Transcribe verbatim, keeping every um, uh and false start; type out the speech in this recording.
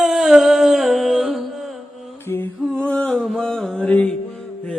কেহ আমারে।